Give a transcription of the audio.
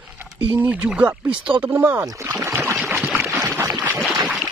Ini juga pistol teman-teman.